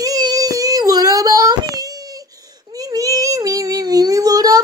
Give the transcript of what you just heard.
What about me? Me, me, me, me, me, me, what